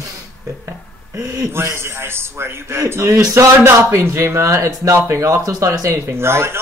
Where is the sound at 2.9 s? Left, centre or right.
Right.